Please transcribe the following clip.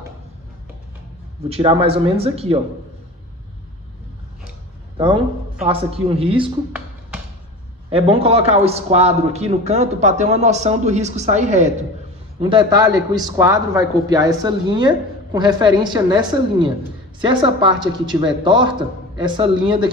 Vou tirar mais ou menos aqui, ó. Então, faço aqui um risco. É bom colocar o esquadro aqui no canto para ter uma noção do risco sair reto. Um detalhe é que o esquadro vai copiar essa linha com referência nessa linha. Se essa parte aqui tiver torta, essa linha daqui